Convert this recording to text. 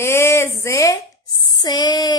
Z, C.